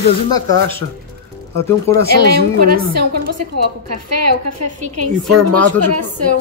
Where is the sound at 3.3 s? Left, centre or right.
Right.